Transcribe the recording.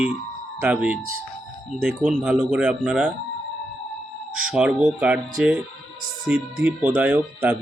তাবিজ। দেখুন ভালো করে আপনারা, সর্বকার্যে সিদ্ধি প্রদায়ক তাবিজ।